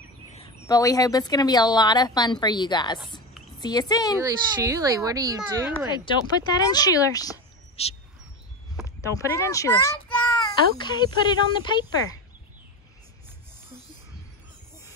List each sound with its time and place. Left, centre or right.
0.3 s speech: centre
4.2 s speech: centre
5.9 s speech: centre
8.7 s a sound: centre
10.8 s speech: centre